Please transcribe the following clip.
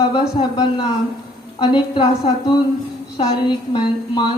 बाबासाहेबांना अनेक त्रासातून शारीरिक.